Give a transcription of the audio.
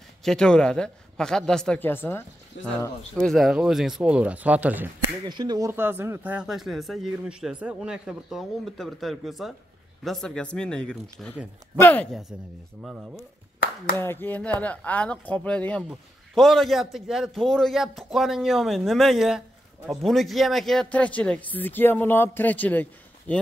Ketaveradi. Faqat доставка sini o'zlari o'zingiz qilib olaverasiz, xotirjam. Lekin shunday o'rtasida shunday tayoq tashlansa, 23 tasi, 12 ta bir tomonga, 11 ta bir tarafga bo'lsa, доставка si mendan 23 ta ekan. Barakasini bersin. Mana bu. Lekin endi hali aniq qoplaydigan bu. To'g'ri gapni, to'g'ri gap tuqqaningga olmay. Nimaga? Buniki ham aka tirikchilik, sizniki ham buni olib tirikchilik.